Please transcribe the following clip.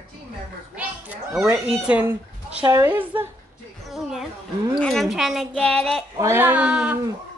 And we're eating cherries. Yeah. And I'm trying to get it.